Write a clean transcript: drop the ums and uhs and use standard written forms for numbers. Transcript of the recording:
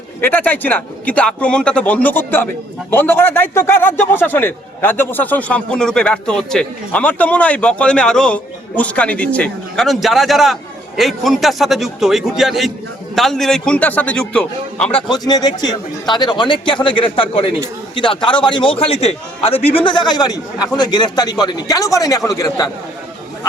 এটা চাইছি না, কিন্তু আক্রমণটা তো বন্ধ করতে হবে। বন্ধ করার দায়িত্ব কার? রাজ্য প্রশাসনের। রাজ্য প্রশাসন সম্পূর্ণরূপে ব্যর্থ হচ্ছে। আমার তো মনে হয় বকলমে আরো উস্কানি দিচ্ছে, কারণ যারা যারা এই খুনটার সাথে যুক্ত, এই ঘুটিয়ার এই তালদির এই খুনটার সাথে যুক্ত, আমরা খোঁজ নিয়ে দেখছি তাদের অনেককে এখনো গ্রেফতার করেনি। কিন্তু কারো বাড়ি মৌখালিতে, আরো বিভিন্ন জায়গায় বাড়ি, এখনো গ্রেফতারি করেনি। কেন করেনি এখনো গ্রেফতার?